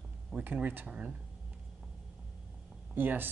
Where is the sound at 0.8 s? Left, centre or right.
Centre.